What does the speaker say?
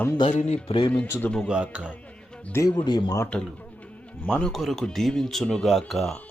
అందరినీ ప్రేమించుదుముగాక. దేవుడి మాటలు మన కొరకు దీవించునుగాక.